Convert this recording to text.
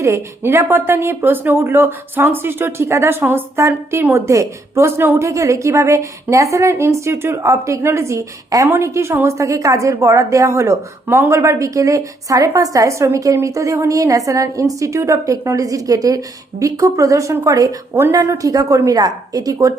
নিরাপত্তা নিয়ে প্রশ্ন উঠল সংশ্লিষ্ট ঠিকাদার সংস্থাটির মধ্যে। প্রশ্ন উঠে গেলে কিভাবে national institute of technology এমন একটি সংস্থাকে কাজের বরাত দেওয়া হলো। মঙ্গলবার বিকেলে 5:30টায় শ্রমিকের মৃতদেহ নিয়ে national institute of টেকনোলজির গেটের বিক্ষোভ প্রদর্শন করে অন্যান্য ঠিকাকর্মীরা। এটি করতে।